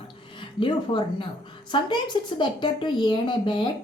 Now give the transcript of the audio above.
Live for now. Sometimes it's better to earn a bad.